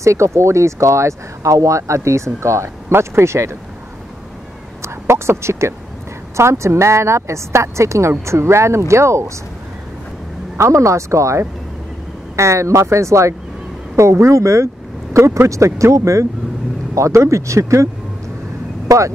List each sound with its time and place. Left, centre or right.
0.0 s a woman's voice: right
4.8 s a sound: right
6.3 s a woman's voice: right
10.6 s speech: right
18.9 s speech: right